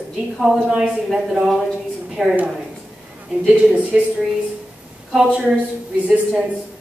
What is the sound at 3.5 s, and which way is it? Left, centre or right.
Speech, centre.